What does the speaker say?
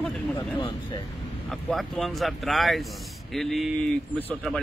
Rodrigo? Mais ou menos? 4 anos, é. Há 4 anos atrás, ele começou a trabalhar.